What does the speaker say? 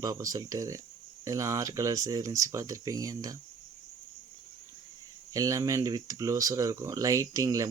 பார்ப்போம் சொல்லிட்டாரு. இதெல்லாம் 6 கலர்ஸ் இருந்துச்சு, பார்த்துருப்பீங்க. இந்த எல்லாமே அந்த வித் ப்ளவுஸோடு இருக்கும். லைட்டிங்கில்.